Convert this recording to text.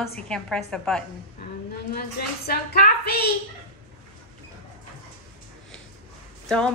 You can press the button. I'm gonna drink some coffee. Don't.